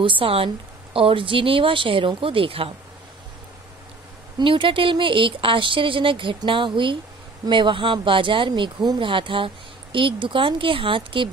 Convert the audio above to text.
लोसान और जिनेवा शहरों को देखा। न्यूटाटेल में एक आश्चर्यजनक घटना हुई। मैं वहां बाजार में घूम रहा था। एक दुकान के हाथ के।